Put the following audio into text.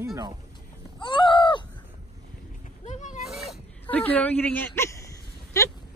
No. Oh! Look at him eating it.